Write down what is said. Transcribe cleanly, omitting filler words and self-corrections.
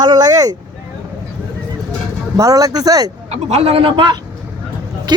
ভালো লাগে? ভালো লাগতেছে? আব্বু ভালো লাগে না আব্বা? কি?